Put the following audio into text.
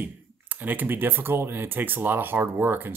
And it can be difficult and it takes a lot of hard work. And